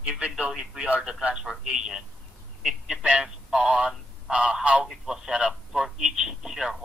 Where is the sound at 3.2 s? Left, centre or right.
Centre.